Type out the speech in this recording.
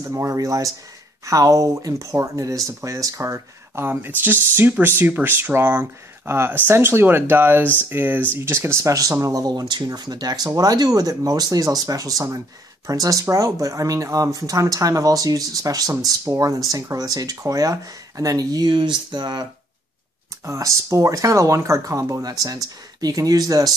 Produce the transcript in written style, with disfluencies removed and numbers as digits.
The more I realize how important it is to play this card. It's just super, super strong. Essentially what it does is you just get a special summon a level 1 tuner from the deck. So what I do with it mostly is I'll special summon Princessprout, but I mean, from time to time I've also used special summon Spore and then Synchro with Sagequoia, and then use the Spore. It's kind of a one-card combo in that sense, but you can use the